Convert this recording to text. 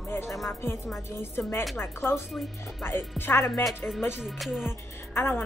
Match like my pants and my jeans to match like closely, like try to match as much as you can. I don't want